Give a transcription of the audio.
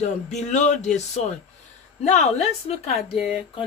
Below the soil. Now let's look at the